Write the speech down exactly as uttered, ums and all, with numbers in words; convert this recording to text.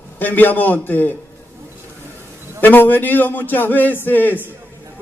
En Viamonte. Hemos venido muchas veces.